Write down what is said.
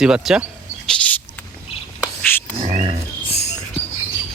বাচ্চা।